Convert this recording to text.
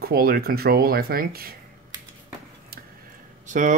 Quality control, I think. So